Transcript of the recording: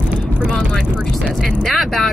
from online purchases. And that bad